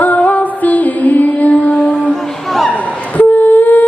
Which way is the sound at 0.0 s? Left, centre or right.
Left.